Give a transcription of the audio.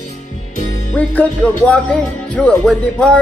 We could go walking through a windy park.